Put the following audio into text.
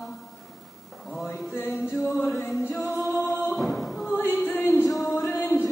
Ой, тендзю, рендзю, ой, тендзю, рендзю.